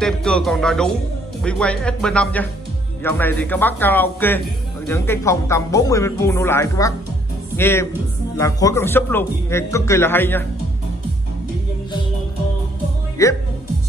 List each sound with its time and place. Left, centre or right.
0.0 s speech: centre
13.2 s a woman's voice: centre